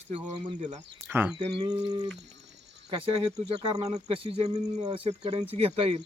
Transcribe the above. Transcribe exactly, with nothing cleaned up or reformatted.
हो म्हणून दिला. हां. पण त्यांनी कशा हेतूच्या कारणानं कशी जमीन अं, शेतकऱ्यांची घेता येईल.